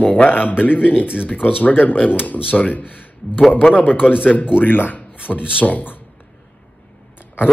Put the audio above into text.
Why I'm believing it is because Rugged, sorry, Burna Boy called himself Gorilla for the song. I don't.